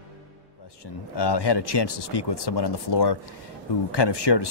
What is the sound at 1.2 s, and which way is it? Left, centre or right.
Speech, left.